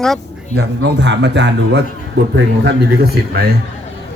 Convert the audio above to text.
ครับ อยากลองถามอาจารย์ดูว่าบทเพลงของท่านมีลิขสิทธิ์ไหม